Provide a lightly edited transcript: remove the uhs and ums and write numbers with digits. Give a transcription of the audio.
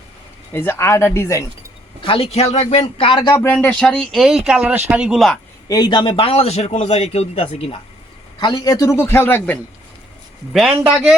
এই যে আরটা ডিজাইন, খালি খেয়াল রাখবেন, কারগা ব্র্যান্ডের শাড়ি, এই কালারের শাড়িগুলা এই দামে বাংলাদেশের কোনো জায়গায় কেউ দিতেছে কিনা, খালি এতটুকু খেয়াল রাখবেন। ব্র্যান্ড আগে।